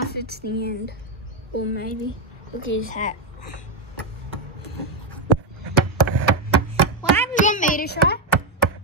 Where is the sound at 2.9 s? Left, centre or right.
Centre.